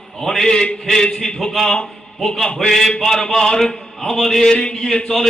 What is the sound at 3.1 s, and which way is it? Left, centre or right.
Speech, centre.